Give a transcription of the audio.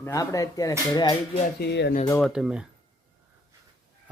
અને આપણે અત્યારે ઘરે આવી ગયા છીએ અને જુઓ તમે.